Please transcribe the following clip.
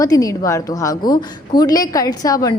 ಅನುಮತಿ ನೀಡಬಾರದು ಹಾಗೂ ಕೂಡಲೇ ಕಳಸಾ.